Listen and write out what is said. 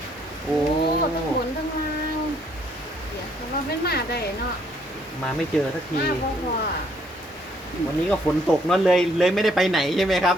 โอ้ ทั้งบนทั้งล่าง เดี๋ยวว่าไม่มาได้เนาะ มาไม่เจอสักที มาบ่พอ วันนี้ก็ฝนตกเนาะ เลยไม่ได้ไปไหนใช่ไหมครับ